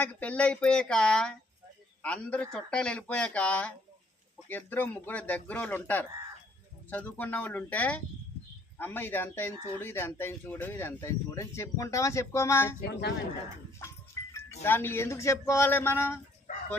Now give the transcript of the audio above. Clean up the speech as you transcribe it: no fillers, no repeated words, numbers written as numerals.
నాకు పెళ్ళి అయిపోయాక అందరూ చుట్టాలు వెళ్ళిపోయాక ఒక ఇద్దరు ముగ్గురు దగ్గర వాళ్ళు ఉంటారు. చదువుకున్న వాళ్ళు ఉంటే, అమ్మ ఇది ఎంత అయింది చూడు, ఇది ఎంత అయింది చూడు, ఇది ఎంత అయింది చూడు అని చెప్పుకుంటామా చెప్పుకోమా? దాన్ని ఎందుకు చెప్పుకోవాలి మనం?